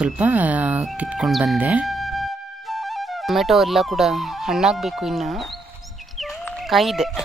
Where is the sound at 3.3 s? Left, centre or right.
Centre.